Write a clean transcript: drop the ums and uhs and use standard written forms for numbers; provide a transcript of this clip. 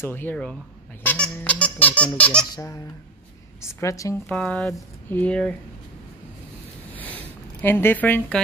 So here, oh, ayan, tumutunog yan siya. Scratching pad here. And different kind.